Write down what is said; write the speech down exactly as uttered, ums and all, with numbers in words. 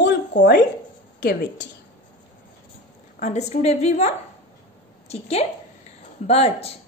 Hole called cavity. Understood everyone? ठीक है, but.